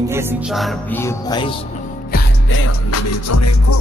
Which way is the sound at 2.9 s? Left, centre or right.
Left.